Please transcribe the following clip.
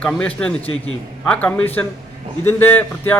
കമ്മീഷനെ നിശ്ചയിക്കുകയും ആ കമ്മീഷൻ ഇതിന്റെ.